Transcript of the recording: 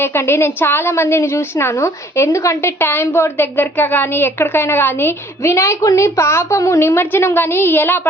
చేయకండి. నేను చాలా మందిని చూసినాను. ఎందుకంటే టైం బోర్డ్ దగ్గరకి కానీ ఎక్కడికైనా కానీ వినాయకుడిని పాపము నిమజ్జనం కానీ ఎలా.